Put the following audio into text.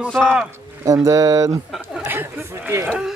And then.